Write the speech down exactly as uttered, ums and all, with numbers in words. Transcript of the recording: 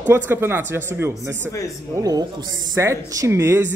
Quantos campeonatos você já subiu? Nesse... Cinco vezes, mano. Ô, louco, sete meses.